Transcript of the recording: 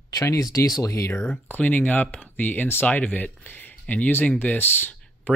Chinese diesel heater, cleaning up the inside of it, and using this